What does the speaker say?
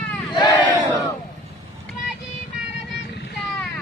शिवाजी महाराजांचा.